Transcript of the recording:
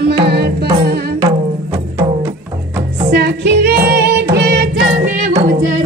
सखी रे।